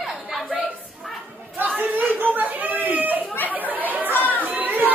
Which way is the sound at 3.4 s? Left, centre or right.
Right.